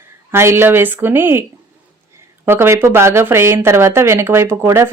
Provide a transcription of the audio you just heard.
ఆయిల్లో వేసుకుని ఒకవైపు బాగా ఫ్రై అయిన తర్వాత వెనుక వైపు కూడా.